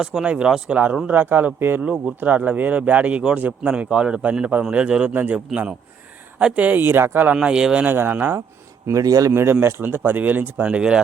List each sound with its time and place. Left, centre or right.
0.0 s speech: centre; by 1.9 s right
1.9 s speech: centre
6.4 s speech: centre
7.3 s speech: centre
7.9 s speech: right
8.9 s a man's voice: right
9.3 s speech: right; by 11.0 s centre